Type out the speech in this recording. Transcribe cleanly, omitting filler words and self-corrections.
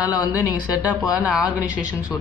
வந்து நீங்கள் செட்டப் ஆன ஆர்கனைசேஷன்ஸ்.